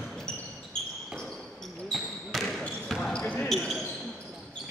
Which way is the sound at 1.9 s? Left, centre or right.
Centre.